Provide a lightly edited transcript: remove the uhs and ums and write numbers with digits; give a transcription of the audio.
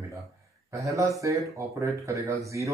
मिला। पहला set operate करेगा 0।